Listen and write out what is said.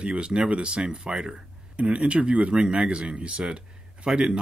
He was never the same fighter. In an interview with Ring Magazine, he said, "If I didn't